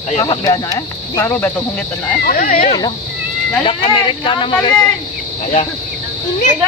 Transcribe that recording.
Kahap ba na eh? Klaro ba itong hungit na eh? Hindi lang. Black America na mo guys. Kaya.